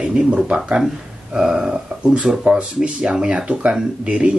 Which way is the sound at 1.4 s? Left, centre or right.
Centre.